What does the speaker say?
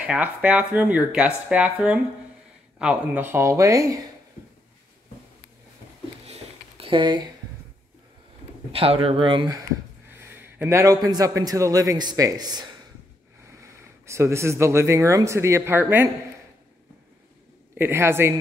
Half bathroom, your guest bathroom out in the hallway. Okay, powder room. And that opens up into the living space. So this is the living room to the apartment. It has a